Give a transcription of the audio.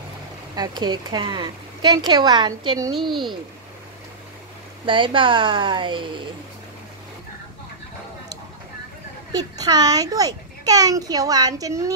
โอเคค่ะ แกงเขียวหวานเจนนี่ bye bye ปิดท้ายด้วยแกงเขียวหวานเจนนี่